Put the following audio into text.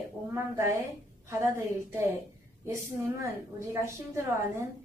온 맘 다해 받아들일 때 예수님은 우리가 힘들어하는